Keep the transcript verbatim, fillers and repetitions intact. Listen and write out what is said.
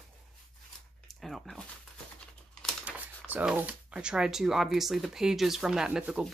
I don't know. So I tried to, obviously, the pages from that Mythical